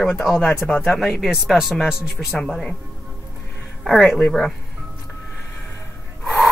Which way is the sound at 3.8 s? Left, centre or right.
Centre.